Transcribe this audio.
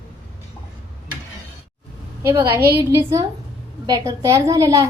हे बघा, हे इडलीचं बॅटर तयार झालेलं आहे.